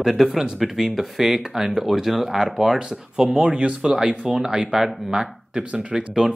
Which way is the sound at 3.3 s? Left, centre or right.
Right.